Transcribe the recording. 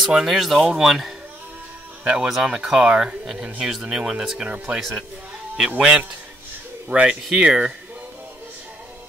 This one, there's the old one that was on the car, and then here's the new one that's going to replace it. It went right here.